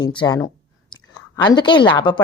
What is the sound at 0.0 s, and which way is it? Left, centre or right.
Speech, left.